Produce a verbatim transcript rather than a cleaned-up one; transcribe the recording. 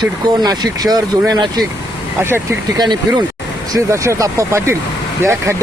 सिडको, नाशिक शहर, जुने नाशिक अशा ठिकठिकाणी फिरून श्री दशरथ आप्पा पाटील या खड्ड्या.